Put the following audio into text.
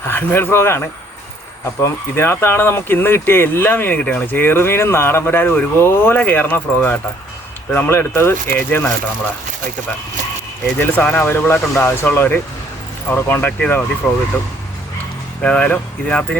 Hand made ഫ്രോഗാണ്. അപ്പം ഇതിനകത്താണ് നമുക്ക് ഇന്ന് കിട്ടിയ എല്ലാ മീനും കിട്ടിയത്. ചെറുമീനും നാടൻ വരാലും ഒരുപോലെ കയറുന്ന ഫ്രോഗാട്ടോ. ഇപ്പോൾ നമ്മളെടുത്തത് AJ എന്നാണ് കേട്ടോ. നമ്മുടെ വൈക്കത്തെ AJയിൽ സാധനം അവൈലബിൾ ആയിട്ടുണ്ട്. ആവശ്യമുള്ളവർ അവിടെ കോൺടാക്ട് ചെയ്താൽ മതി, ഫ്രോഗ് കിട്ടും. ഏതായാലും ഇതിനകത്ത്.